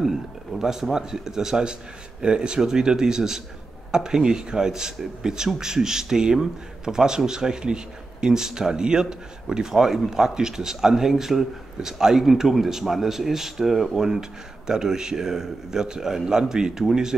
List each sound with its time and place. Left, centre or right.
0.6 s speech: centre